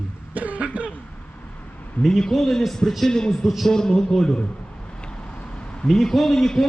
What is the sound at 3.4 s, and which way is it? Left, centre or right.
Speech, centre.